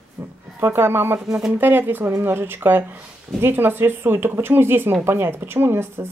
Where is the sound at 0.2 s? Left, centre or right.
Right.